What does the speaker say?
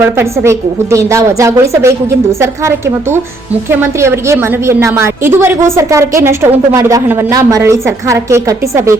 ಒಳಪಡಿಸಬೇಕು, ಹುದ್ದೆಯಿಂದ ವಜಾಗೊಳಿಸಬೇಕು ಎಂದು ಸರ್ಕಾರಕ್ಕೆ ಮತ್ತು ಮುಖ್ಯಮಂತ್ರಿಯವರಿಗೆ ಮನವಿಯನ್ನ ಮಾಡಿ, ಇದುವರೆಗೂ ಸರ್ಕಾರಕ್ಕೆ ನಷ್ಟ ಉಂಟು ಮಾಡಿದ ಹಣವನ್ನ ಮರಳಿ ಸರ್ಕಾರಕ್ಕೆ ಕಟ್ಟಿಸಬೇಕು.